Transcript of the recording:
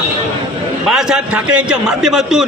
बाळासाहेब ठाकरे यांच्या माध्यमातून.